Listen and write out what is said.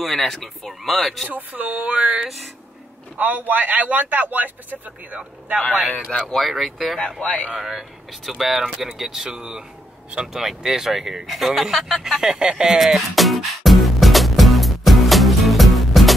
You ain't asking for much. 2 floors, all white. I want that white specifically though. That white. That white right there? That white. Alright. It's too bad I'm gonna get you something like this right here. You feel me?